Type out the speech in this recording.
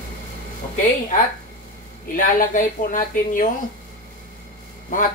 Okay, at ilalagay po natin yung mga